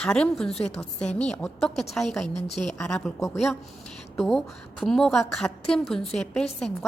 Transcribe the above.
다른 분수의 덧셈이 어떻게 차이가 있는지 알아볼 거고요. 또 분모가 같은 분수의 뺄셈과